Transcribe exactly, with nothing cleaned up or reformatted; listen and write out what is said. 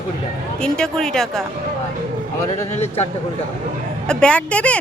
তিনটে কুড়ি টাকা। আবার এটা নিলে চারটে কুড়ি টাকা। ব্যাগ দেবেন?